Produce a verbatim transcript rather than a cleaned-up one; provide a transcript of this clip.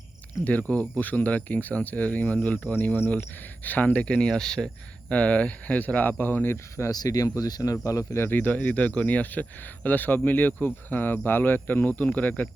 দেরকো Bashundhara Kings আনছে, Emmanuel ton, Emmanuel সানডেকে নিয়ে আসছে। এছাড়া আবাহনীর সিডিএম পজিশনের ভালো প্লেয়ার হৃদয়, হৃদয়কে নিয়ে আসছে। অর্থাৎ সব মিলিয়ে খুব ভালো একটা নতুন করে একটা।